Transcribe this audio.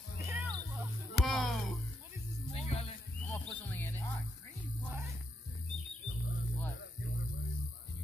Whoa! What is this? Thank you, Ali. I'm gonna put something in it. What? What?